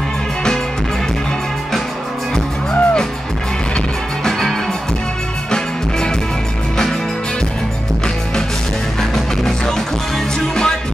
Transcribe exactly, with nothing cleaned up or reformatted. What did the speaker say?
So come into my